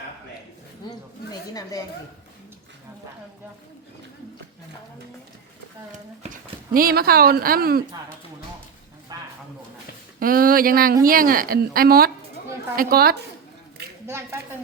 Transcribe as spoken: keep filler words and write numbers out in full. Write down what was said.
นี่แม่กินน้ำแดงสิ นี่มาเข้าอ้ำ เออยังนางเฮี้ยงอ่ะไอ้มอส ไอ้ก๊อต เดือนไปเป็น